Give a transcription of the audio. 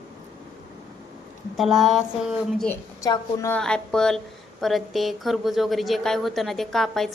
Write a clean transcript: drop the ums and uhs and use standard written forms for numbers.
त्याला असं म्हणजे चाकून ॲपल, परत ते खरबूज वगैरे जे काय होतं ना ते कापायचं.